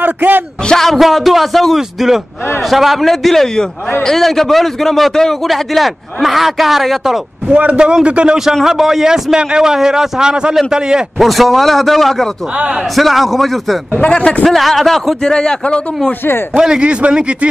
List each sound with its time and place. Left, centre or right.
0.0 s a man's voice: right
0.7 s a man's voice: centre
7.5 s a man's voice: right
7.8 s a man's voice: centre
8.6 s a man's voice: centre
11.1 s a man's voice: centre
13.9 s speech: left
14.4 s a man's voice: centre
15.2 s a man's voice: centre
16.5 s a man's voice: centre